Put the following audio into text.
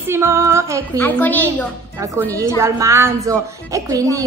E quindi al coniglio. Al coniglio, al manzo. E quindi